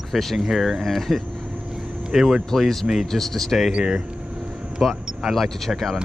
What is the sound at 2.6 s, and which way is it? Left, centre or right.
Speech, centre.